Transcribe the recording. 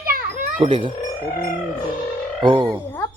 कुठे ग? हो.